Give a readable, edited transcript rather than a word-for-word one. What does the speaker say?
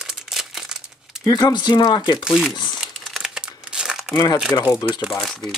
Here comes Team Rocket, please. I'm going to have to get a whole booster box of these.